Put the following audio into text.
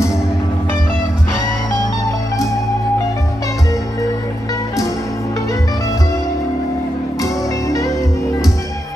(no speech)